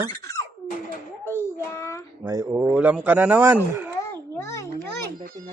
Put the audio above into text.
May ulam ka na naman.